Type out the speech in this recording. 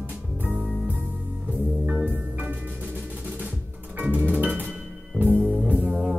(no speech)